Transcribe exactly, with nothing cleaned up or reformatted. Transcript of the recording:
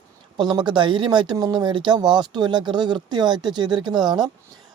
അപ്പോൾ നമുക്ക് ധൈര്യമായിട്ടും ഒന്ന് മേടിക്കാം. വാസ്തു എല്ലാം കൃ കൃത്യമായിട്ട് ചെയ്തിരിക്കുന്നതാണ്.